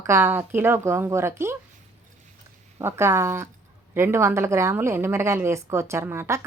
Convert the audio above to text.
1 kilo గోంగూరకి ఒక 200 గ్రాములు ఎండుమిరగాయలు వేసుకోవచ్చు అనమాట.